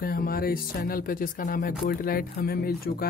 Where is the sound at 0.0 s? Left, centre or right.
Left.